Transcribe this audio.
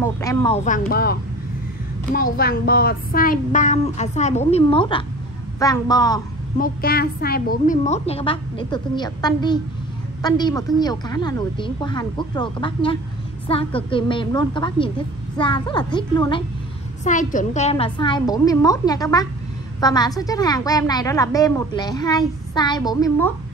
Một em màu vàng bò. Màu vàng bò size 3 size 41 ạ. Vàng bò mocha size 41 nha các bác, đến từ thương hiệu Tandi. Tandi một thương hiệu khá là nổi tiếng của Hàn Quốc rồi các bác nha. Da cực kỳ mềm luôn, các bác nhìn thấy da rất là thích luôn đấy. Size chuẩn của em là size 41 nha các bác. Và mã số chất hàng của em này đó là B102 size 41.